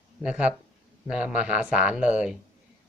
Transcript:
นะครับนะมหาศาลเลย